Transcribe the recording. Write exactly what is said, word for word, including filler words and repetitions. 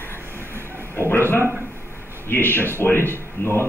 Образно, есть чем спорить, но